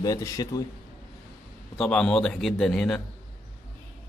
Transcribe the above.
البيات الشتوي، وطبعا واضح جدا هنا.